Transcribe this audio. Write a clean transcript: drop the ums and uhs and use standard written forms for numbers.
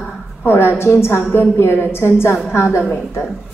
后来经常跟别人称赞他的美德。